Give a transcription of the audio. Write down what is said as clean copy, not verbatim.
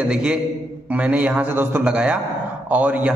देखिए मैंने यहाँ से दोस्तों लगाया और यहाँ।